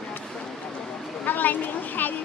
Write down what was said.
កន្លែងនេះហៅ។